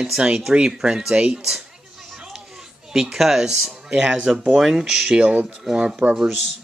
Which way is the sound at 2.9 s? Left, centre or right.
Centre.